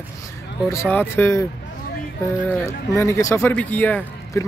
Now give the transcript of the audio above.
और साथ यानी कि सफ़र भी किया है। फिर।